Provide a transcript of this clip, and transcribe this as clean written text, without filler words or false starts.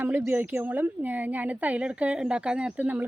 നമ്മൾ ഉപയോഗിക്കുമ്പോഴും ഞാൻ തൈലമൊക്കെ ഉണ്ടാക്കാൻ നേരത്ത് നമ്മൾ.